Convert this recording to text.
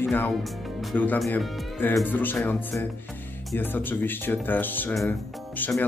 Finał był dla mnie wzruszający. Jest oczywiście też przemiana.